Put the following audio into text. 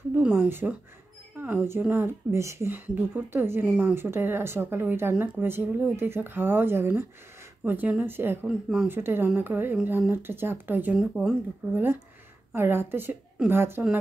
শুধু মাংস, ওই জন্য আর বেশি দুপুর তো ওই জন্য মাংসটা সকালে ওই রান্না করেছি বলে ওই দিকে খাওয়াও যাবে না, ওর জন্য সে এখন মাংসটাই রান্না করে। এমনি রান্নাটা চাপটা ওই জন্য কম দুপুরবেলা। আর রাতে ভাত রান্না।